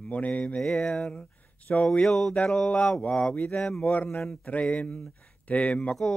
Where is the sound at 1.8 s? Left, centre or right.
Centre.